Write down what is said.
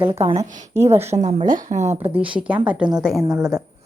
ക്കാണ് ഈ വർഷം നമ്മൾ പ്രതീക്ഷിക്കാൻ പറ്റുന്നത് എന്നുള്ളത്.